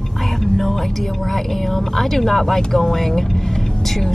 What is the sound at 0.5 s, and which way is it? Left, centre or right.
Speech, centre.